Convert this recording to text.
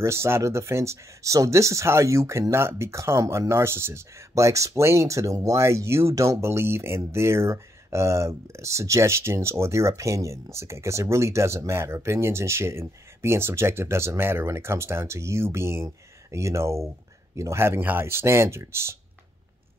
Side of the fence. So this is how you cannot become a narcissist, by explaining to them why you don't believe in their suggestions or their opinions, okay? Because it really doesn't matter. Opinions and shit and being subjective doesn't matter when it comes down to you being, having high standards.